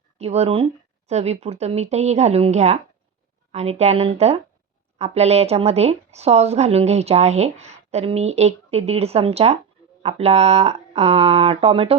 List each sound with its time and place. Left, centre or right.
0.2 s speech: right